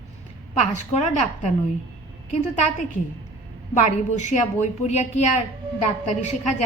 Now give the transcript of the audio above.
পাশ করা ডাক্তার নই, কিন্তু তাতে কি? বাড়ি বসিয়া বই পড়িয়া কি আর ডাক্তারি শেখা যায়?